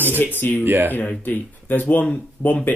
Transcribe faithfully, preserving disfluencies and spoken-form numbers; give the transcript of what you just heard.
He hits you, Yeah. you know, deep. There's one one bit.